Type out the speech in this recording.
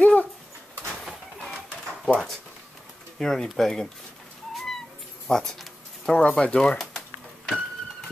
What? You're only begging. What? Don't rob my door.